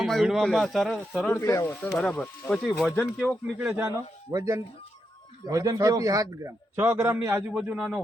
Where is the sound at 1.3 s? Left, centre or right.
Left.